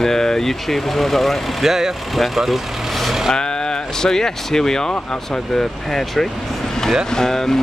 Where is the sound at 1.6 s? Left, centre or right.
Centre.